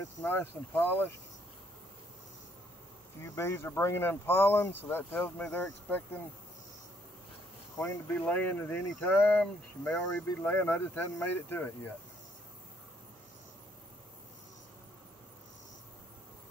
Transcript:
It's nice and polished. A few bees are bringing in pollen, so that tells me they're expecting queen to be laying at any time. She may already be laying, I just hadn't made it to it yet.